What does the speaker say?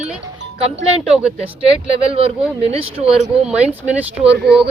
Complaint ಹೋಗುತ್ತೆ state ಲೆವೆಲ್ವರೆಗೂ, ಮಿನಿಸ್ಟ್ರುವರೆಗೂ, mains ಮಿನಿಸ್ಟ್ರುವರೆಗೂ ಹೋಗುತ್ತೆ.